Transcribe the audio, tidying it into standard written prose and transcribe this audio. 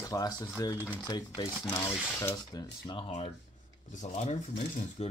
Classes there you can take, base knowledge test, and it's not hard, but there's a lot of information. It's good.